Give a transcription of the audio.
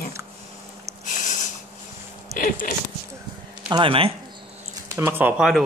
อร่อยไหม จะมาขอพ่อดู